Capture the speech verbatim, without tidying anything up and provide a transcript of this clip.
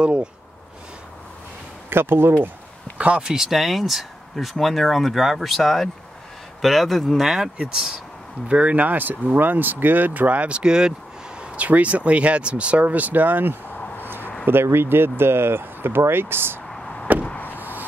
Little couple little coffee stains. There's one there on the driver's side. But other than that, it's very nice. It runs good, drives good. It's recently had some service done where they redid the, the brakes.